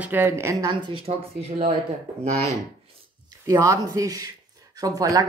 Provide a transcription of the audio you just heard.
Stellen, ändern sich toxische Leute? Nein. Die haben sich schon vor langer